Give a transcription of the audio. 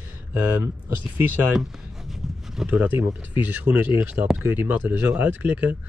Als die vies zijn, doordat iemand met vieze schoenen is ingestapt, kun je die matten er zo uitklikken.